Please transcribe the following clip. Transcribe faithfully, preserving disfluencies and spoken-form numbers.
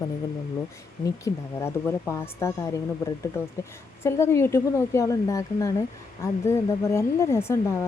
പണികളുള്ളൂ എനിക്കുണ്ടാവാറ്. അതുപോലെ പാസ്ത കാര്യങ്ങൾ, bread toast, ചിലതൊക്കെ യൂട്യൂബ് നോക്കി അവൾ ഉണ്ടാക്കുന്നതാണ്. അത് എന്താ പറയുക, നല്ല രസം ഉണ്ടാവാറ്.